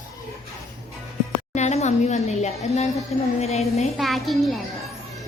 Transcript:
സപ്നയുടെ mummy വന്നില്ല. എന്താണ് Sapna mummy വരായിരുന്നേ? പാക്കിങ്ങിലാണ്.